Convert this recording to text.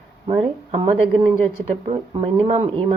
మరి అమ్మ దగ్గర నుంచి వచ్చేటప్పుడు మినిమం ఈ.